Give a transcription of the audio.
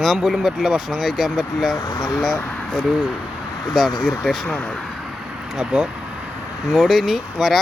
പോലും പറ്റില്ല, ഭക്ഷണം കഴിക്കാൻ പറ്റില്ല. നല്ല ഒരു ഇതാണ്, ഇറിറ്റേഷനാണ് അത്. അപ്പോൾ ഇങ്ങോട്ട് ഇനി വരാ.